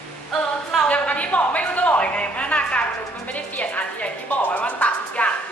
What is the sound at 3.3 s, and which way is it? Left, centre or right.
Bow-wow, left.